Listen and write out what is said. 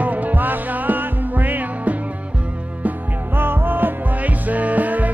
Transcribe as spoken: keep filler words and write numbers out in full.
Oh, I've got friends in low places.